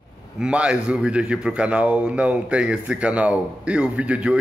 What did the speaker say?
Mais um vídeo aqui pro canal, não tem esse canal. E o vídeo de hoje